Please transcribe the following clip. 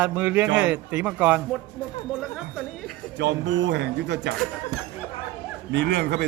มือเลี้ยงให้ตีมังกร หมดแล้วครับตอนนี้ จอมบูแห่งยุทธจักร มีเรื่องเข้าไป